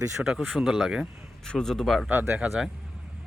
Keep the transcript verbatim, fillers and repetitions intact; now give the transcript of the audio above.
দৃশ্যটা খুব সুন্দর লাগে, সূর্য ডোবাটা দেখা যায়।